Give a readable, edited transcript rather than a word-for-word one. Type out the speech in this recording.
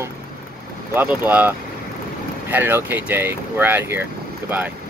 Blah, blah, blah. Had an okay day. We're out of here. Goodbye.